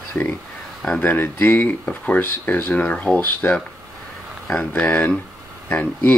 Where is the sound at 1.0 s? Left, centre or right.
Left.